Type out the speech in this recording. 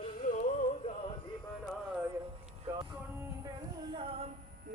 ലോകാധിപനായ കൊണ്ടെല്ലാം.